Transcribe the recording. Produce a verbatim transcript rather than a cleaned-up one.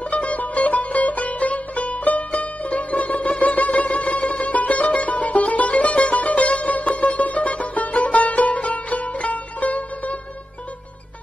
(no speech)